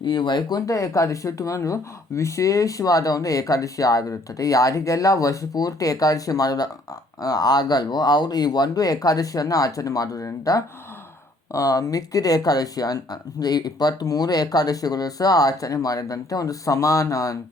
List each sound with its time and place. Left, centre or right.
0.0 s speech: left
0.6 s speech: left